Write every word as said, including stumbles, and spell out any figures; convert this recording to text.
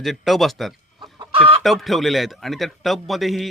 जे टब असतात ते टब ठेवलेले आहेत आणि त्या टबमध्ये ही.